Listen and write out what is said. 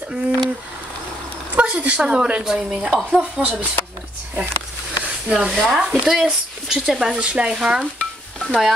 Właśnie też Faworyt. Imienia. O, no może być faworyt. Jak? Dobra. I tu jest przyczepa ze Schleicha. Moja.